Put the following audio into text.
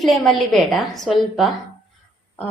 ಫ್ಲೇಮಲ್ಲಿ ಬೇಡ, ಸ್ವಲ್ಪ.